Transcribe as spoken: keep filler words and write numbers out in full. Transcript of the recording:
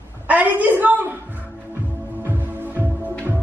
Allez, dix secondes.